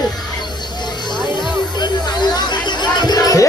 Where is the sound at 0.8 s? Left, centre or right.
Left.